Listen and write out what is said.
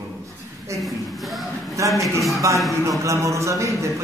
E quindi, tranne che sbaglino clamorosamente, poi.